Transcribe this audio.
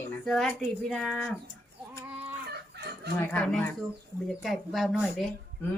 สวัสดีพี่นาง เมื่อยค่ะ ไป เมื่อย แน่สู้บรรยากาศบ้าวน้อยเด้